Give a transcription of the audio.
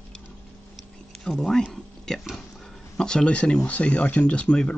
All the way. Yep. Not so loose anymore. See, I can just move it.